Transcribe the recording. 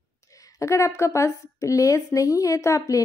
अगर आपका पास लेस नहीं है तो आप